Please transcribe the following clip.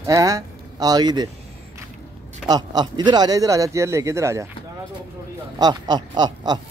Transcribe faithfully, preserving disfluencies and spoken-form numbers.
हैं आ गई दे। आ आ इधर आ जा, इधर आ जा, चेयर लेके इधर आ जा। आ आ आ आ।